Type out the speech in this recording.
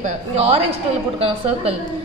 இங்கே ஆரஞ்சு கலர்ல போட்டிருக்காங்க சர்க்கிள்.